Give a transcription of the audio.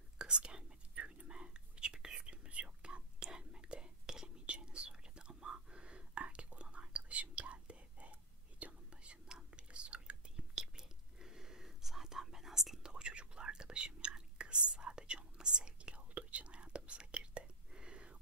Kız gelmedi düğünüme. Hiçbir küslüğümüz yokken gelmedi. Gelemeyeceğini söyledi ama erkek olan arkadaşım geldi ve videonun başından beri söylediğim gibi zaten ben aslında o çocukla arkadaşım, yani kız sadece onunla sevgili olduğu için hayatımıza girdi.